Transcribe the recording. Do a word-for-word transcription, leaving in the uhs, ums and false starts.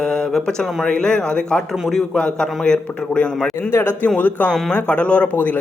வெப்பச்சலன மழையில் அதே காற்று முறிவு காரணமாக ஏற்பட்டிருக்கக்கூடிய அந்த மழை எந்த இடத்தையும் ஒதுக்காமல் கடலோர பகுதியில்.